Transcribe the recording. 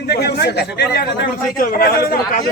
পুকুর সেচতে হবে, নাহলে কোনো কাজ।